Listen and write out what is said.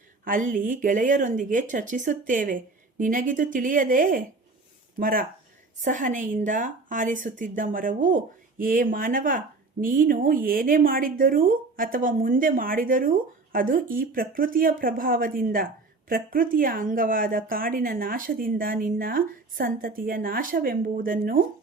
ಅಲ್ಲಿ ಗೆಳೆಯರೊಂದಿಗೆ ಚರ್ಚಿಸುತ್ತೇವೆ. ನಿನಗಿದು ತಿಳಿಯದೆ? ಮರ. ಸಹನೆಯಿಂದ ಆಲಿಸುತ್ತಿದ್ದ ಮರವು, ಏ ಮಾನವ, ನೀನು ಏನೇ ಮಾಡಿದ್ದರೂ ಅಥವಾ ಮುಂದೆ ಮಾಡಿದರೂ ಅದು ಈ ಪ್ರಕೃತಿಯ ಪ್ರಭಾವದಿಂದ, ಪ್ರಕೃತಿಯ ಅಂಗವಾದ ಕಾಡಿನ ನಾಶದಿಂದ ನಿನ್ನ ಸಂತತಿಯ ನಾಶವೆಂಬುದನ್ನು.